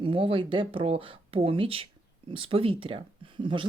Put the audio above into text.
Мова йде про поміч з повітря. Можливо,